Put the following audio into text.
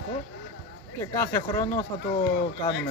Και κάθε χρόνο θα το κάνουμε.